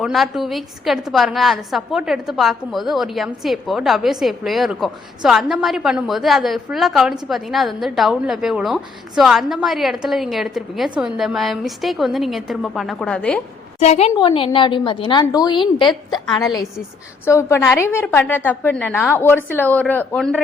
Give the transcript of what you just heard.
1 R 2 வீக்ஸ்க்கு எடுத்து பாருங்கள். அந்த சப்போர்ட் எடுத்து பார்க்கும்போது ஒரு எம் ஷேப்போ டபிள்யூ ஷேப்லேயோ இருக்கும். ஸோ அந்த மாதிரி பண்ணும்போது அதை ஃபுல்லாக கவனித்து பார்த்தீங்கன்னா அது வந்து டவுனில் போய் விழும். ஸோ அந்த மாதிரி இடத்துல நீங்கள் எடுத்திருப்பீங்க. ஸோ இந்த மிஸ்டேக் வந்து நீங்கள் திரும்ப பண்ணக்கூடாது. செகண்ட் ஒன் என்ன அப்படின்னு பார்த்தீங்கன்னா, two in depth analysis. So இப்போ நிறைய பேர் பண்ணுற தப்பு என்னென்னா, ஒரு சில ஒரு ஒன்று.